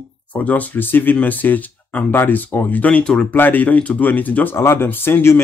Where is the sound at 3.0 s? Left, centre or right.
Centre.